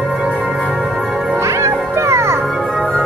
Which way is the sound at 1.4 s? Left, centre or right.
Right.